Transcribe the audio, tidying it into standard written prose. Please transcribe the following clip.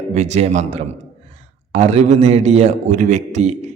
വിജയമന്ത്രം. അറിവ് നേടിയ ഒരു വ്യക്തി.